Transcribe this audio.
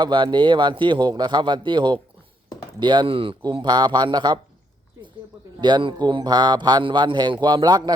วันนี้วันที่ 6 นะครับ วันที่ 6 เดือนกุมภาพันธ์นะครับ เดือนกุมภาพันธ์วันแห่งความรักนะ